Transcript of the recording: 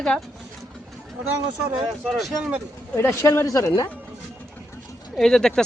এটা শেলমারি চরেন না? এই যে দেখতে।